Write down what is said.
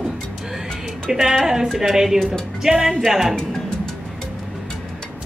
Kita sudah ready untuk jalan-jalan.